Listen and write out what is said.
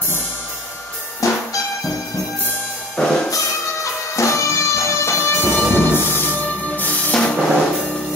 (no speech)